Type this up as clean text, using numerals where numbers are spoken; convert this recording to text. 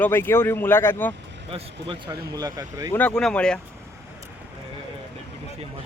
તો ભાઈ, કેવું રહ્યું મુલાકાતમાં? બસ, ખૂબ જ સારી મુલાકાત રહી. કુના કુના મળ્યા? Deputy CM.